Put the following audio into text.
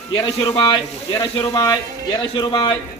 1300 रुपये, 1300 रुपये, 1300 रुपये.